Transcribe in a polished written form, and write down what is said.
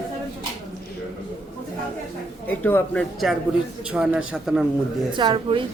এটাও আপনার 4 ভরি 6 আনা 7 আনার মধ্যে আছে। 4 ভরি।